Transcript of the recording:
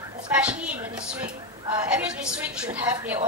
Especially in the district, every district should have their own.